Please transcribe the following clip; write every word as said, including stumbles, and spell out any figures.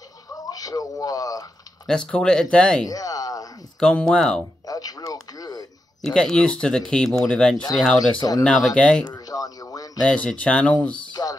So, uh, Let's call it a day. Yeah. It's gone well. That's real good. You get used to the keyboard eventually, how to sort of navigate. There's your channels.